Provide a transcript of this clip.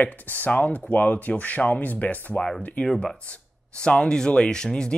Sound quality of Xiaomi's best wired earbuds. Sound isolation is the